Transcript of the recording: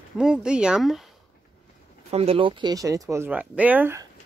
Move the yam from the location it was right there.